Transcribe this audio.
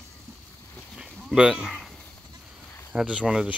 But I just wanted to